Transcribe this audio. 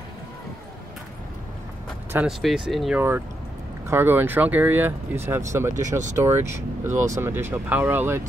Ton of space in your cargo and trunk area. You just have some additional storage as well as some additional power outlets.